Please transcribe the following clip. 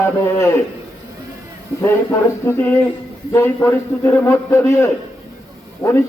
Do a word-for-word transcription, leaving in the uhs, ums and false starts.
যেই পরিস্থিতি যেই পরিস্থিতির মধ্যে দিয়ে উনিশ।